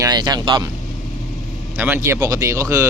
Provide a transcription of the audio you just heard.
ไงช่างต้อม น้ำมันเกียร์ปกติก็คือ